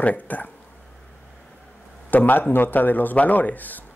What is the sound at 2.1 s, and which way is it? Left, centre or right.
Speech, left.